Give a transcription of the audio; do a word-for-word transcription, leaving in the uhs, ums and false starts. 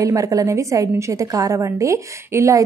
Oil మరకలు అనేవి side నుంచి అయితే కారవండి. ఇలా.